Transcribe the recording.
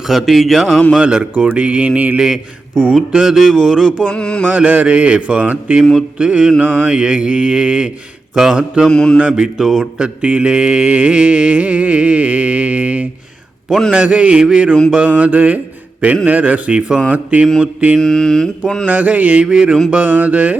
ஹதிஜா மலர் கொடியினிலே பூத்தது ஒரு பொன்மலரே ஃபாத்திமுத்து நாயகியே காத்த முன்னபி தோட்டத்திலே. பொன்னகை விரும்பாத பெண்ணரசி ஃபாத்திமுத்தின் பொன்னகையை விரும்பாத.